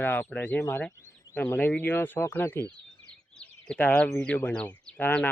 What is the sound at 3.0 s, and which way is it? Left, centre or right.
Bird, centre.